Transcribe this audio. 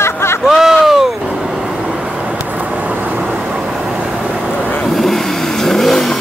Whoa!